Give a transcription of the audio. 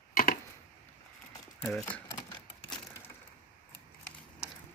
Evet.